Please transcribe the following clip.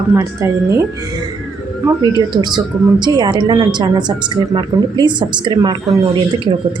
ಮಾಡ್ತಾಯಿದ್ದೀನಿ. ಆ ವಿಡಿಯೋ ತೋರಿಸೋಕ್ಕೂ ಮುಂಚೆ ಯಾರೆಲ್ಲ ನನ್ನ ಚಾನಲ್ ಸಬ್ಸ್ಕ್ರೈಬ್ ಮಾಡಿಕೊಂಡು, ಪ್ಲೀಸ್ ಸಬ್ಸ್ಕ್ರೈಬ್ ಮಾಡ್ಕೊಂಡು ನೋಡಿ ಅಂತ ಕೇಳ್ಕೊತೀನಿ.